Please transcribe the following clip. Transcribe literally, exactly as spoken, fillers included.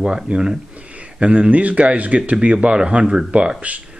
Watt unit. And then these guys get to be about a hundred bucks.